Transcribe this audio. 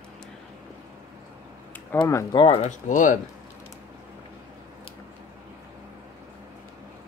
Oh my god, that's good.